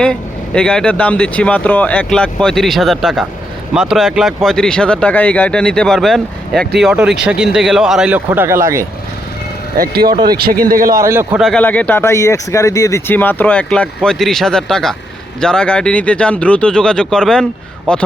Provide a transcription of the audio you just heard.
এই গাড়িটার দাম দিচ্ছি মাত্র 1,35,000 টাকা। মাত্র 1,35,000 টাকা এই গাড়িটা নিতে পারবেন। একটি অটোরিকশা কিনতে গেলেও 2.5 লক্ষ টাকা লাগে। একটি অটোরিকশা কিনতে গেলেও 2.5 লক্ষ টাকা লাগে। টাটা ইএক্স গাড়ি দিয়ে দিচ্ছি মাত্র 1,35,000 টাকা। যারা গাড়িটি নিতে চান, দ্রুত যোগাযোগ করবেন অথবা।